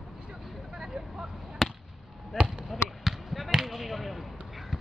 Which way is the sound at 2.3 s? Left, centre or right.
Centre.